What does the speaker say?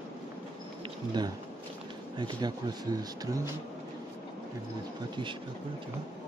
Da. Hai că de acolo se strânge. În spate și pe acolo ceva.